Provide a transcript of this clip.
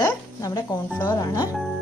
നമ്മുടെ കോൺഫ്ലോർ ആണ്.